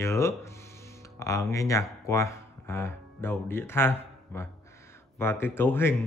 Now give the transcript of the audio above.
Nhớ nghe nhạc qua đầu đĩa than. Và cái cấu hình.